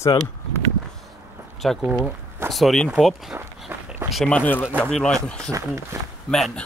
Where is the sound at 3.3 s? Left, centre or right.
Right.